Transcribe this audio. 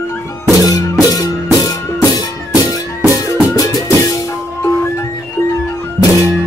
(no speech)